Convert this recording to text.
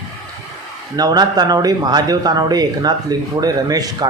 Navnath Tanwade, Mahadev Tanwade, Eknath Lingpode, Ramesh.